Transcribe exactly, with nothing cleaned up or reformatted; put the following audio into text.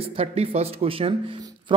Thirty first question.